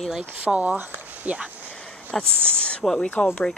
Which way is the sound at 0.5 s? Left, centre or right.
Right.